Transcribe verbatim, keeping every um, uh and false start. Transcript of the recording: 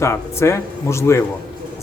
Так, це можливо.